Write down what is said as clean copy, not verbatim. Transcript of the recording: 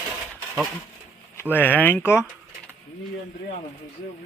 Оп. Легенько. Мені Андріан грузив.